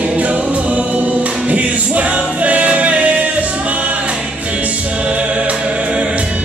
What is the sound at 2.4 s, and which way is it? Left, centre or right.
Music, right.